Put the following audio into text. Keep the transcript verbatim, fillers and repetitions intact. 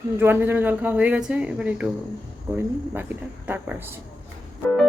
জোয়ান ভেজানো জল খাওয়া হয়ে গেছে, এবার একটু করে নিই বাকিটা, তারপর আসছি।